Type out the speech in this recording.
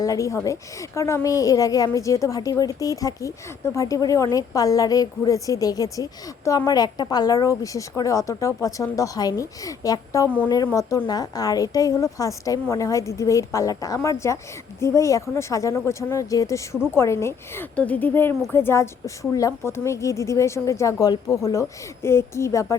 পার্লারই হবে, কারণ আমি এর আগে আমি যেহেতু ভাটিবাড়িতেই থাকি, তো ভাটিবাড়ি অনেক পার্লারে ঘুরেছি, দেখেছি। তো আমার একটা পার্লারও বিশেষ করে অতটাও পছন্দ হয়নি, একটাও মনের মতো না। আর এটাই হলো ফার্স্ট টাইম মনে হয় দিদিভাইয়ের পার্লারটা। আমার যা দিদিভাই এখনও সাজানো গোছানো যেহেতু শুরু করেনি, তো দিদিভাইয়ের মুখে যা শুনলাম, প্রথমে গিয়ে দিদিভাইয়ের সঙ্গে যা গল্প হলো, কী ব্যাপার।